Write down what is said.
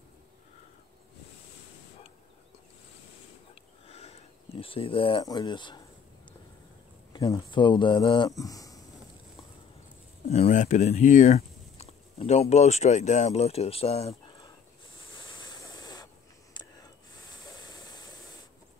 You see that? We just kind of fold that up and wrap it in here. And don't blow straight down, blow to the side.